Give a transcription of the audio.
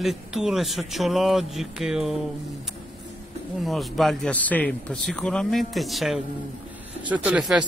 Letture sociologiche uno sbaglia sempre, sicuramente c'è un... Sotto le feste.